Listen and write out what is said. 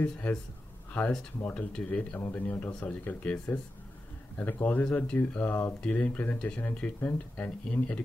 Has highest mortality rate among the neonatal surgical cases, and the causes are delay in presentation and treatment and inadequate.